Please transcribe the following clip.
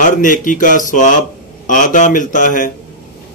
हर नेकी का सवाब आधा मिलता है।